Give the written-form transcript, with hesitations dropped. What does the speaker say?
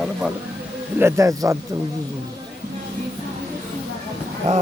Alıp alıp. Millete sattı ucuz ucuz.